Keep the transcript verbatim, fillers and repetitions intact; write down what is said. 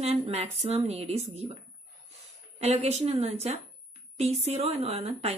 And maximum need is given. Allocation എന്ന് വെച്ചാൽ T zero എന്ന് പറയുന്ന ടൈം.